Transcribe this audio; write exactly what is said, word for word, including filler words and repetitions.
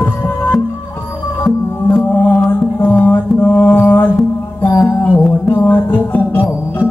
นอนนอนนอนเจ้านอนยึดขนม